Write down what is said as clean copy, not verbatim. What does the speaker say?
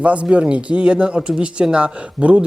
Dwa zbiorniki, jeden oczywiście na brud.